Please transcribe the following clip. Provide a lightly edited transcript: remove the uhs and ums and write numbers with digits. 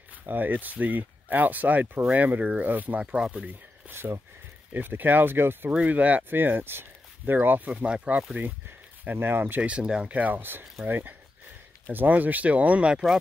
It's the outside perimeter of my property. So if the cows go through that fence, they're off of my property, and now I'm chasing down cows, right? As long as they're still on my property,